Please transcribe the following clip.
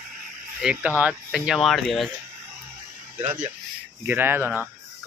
एक का हाथ पंजा मार दिया वैसे, गिरा दिया, गिराया तो ना।